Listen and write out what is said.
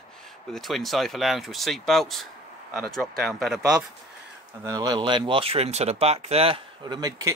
with a twin sofa lounge with seat belts and a drop down bed above, and then a little end washroom to the back there with a mid kitchen.